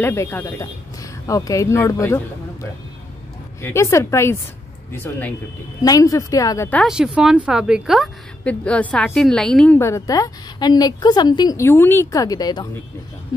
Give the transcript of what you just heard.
ಬೇಕಾಗತ್ತೆ. ಓಕೆ, ಇದು ನೋಡ್ಬೋದು. Yes sir, price? This one 950. 950 ಆಗುತ್ತಾ. Chiffon fabric with satin lining ಬರುತ್ತೆ and neck something unique ಆಗಿದೆ ಇದು. Unique neck.